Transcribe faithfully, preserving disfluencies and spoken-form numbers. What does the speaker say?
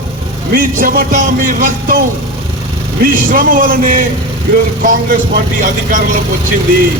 మీ చెమట, మీ రక్తం, మీ శ్రమ వలనే ఈరోజు కాంగ్రెస్ పార్టీ అధికారంలోకి వచ్చింది.